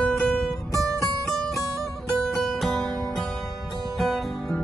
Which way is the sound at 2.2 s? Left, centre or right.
Centre.